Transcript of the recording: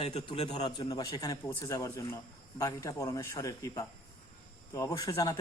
তুলে ধরার জন্য বা সেখানে পৌঁছে যাওয়ার জন্য। বাকিটা পরমেশ্বরের কৃপা। তো অবশ্যই জানাতে।